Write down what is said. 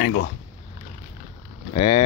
Angle.